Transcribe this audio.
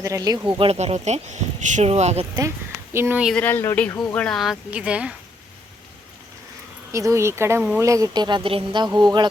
ಅದರಲ್ಲಿ ಹೂಗಳು ಬರೋದೆ ಶುರುವಾಗುತ್ತೆ. ಇನ್ನು ಇದರಲ್ಲಿ ನೋಡಿ ಹೂಗಳು ಆಗಿದೆ. ಇದು ಈ ಕಡೆ ಮೂಲೆಗಿಟ್ಟಿರೋದ್ರಿಂದ ಹೂಗಳು.